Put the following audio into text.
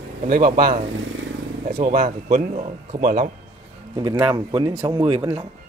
Em lấy bao 3, hệ số bao 3 thì quấn nó không mà nóng. Nhưng Việt Nam quấn đến 60 vẫn nóng.